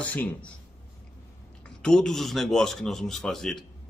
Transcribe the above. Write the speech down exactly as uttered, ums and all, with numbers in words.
Assim, todos os negócios que nós vamos fazer.